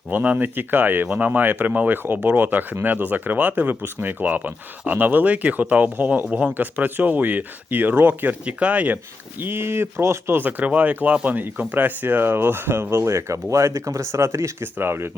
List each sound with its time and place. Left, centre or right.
0.1 s speech: right
8.4 s speech: right
9.4 s speech: right
10.4 s speech: right